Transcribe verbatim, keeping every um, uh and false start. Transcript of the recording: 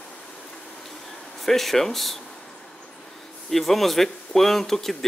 Fechamos. E vamos ver quanto que deu.